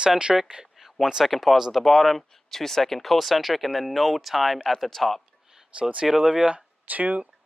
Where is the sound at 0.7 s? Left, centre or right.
Centre.